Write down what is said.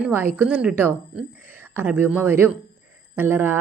വായിക്കുന്നുണ്ട് കേട്ടോ. അറബിയുമ്മ വരും, നല്ല.